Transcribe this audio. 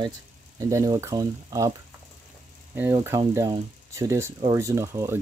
And then it will come up and it will come down to this original hole.